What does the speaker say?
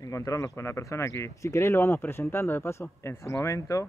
Encontrarnos con la persona que... Si querés lo vamos presentando de paso. En su momento.